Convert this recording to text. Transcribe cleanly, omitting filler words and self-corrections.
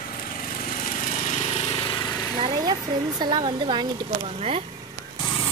நிறைய ஃப்ரெண்ட்ஸ் எல்லாம் வந்து வாங்கிட்டு போவாங்க.